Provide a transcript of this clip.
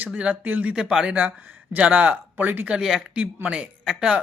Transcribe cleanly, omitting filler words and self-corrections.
সাথে যারা তেল দিতে পারে না, যারা পলিটিক্যালি অ্যাক্টিভ, মানে একটা।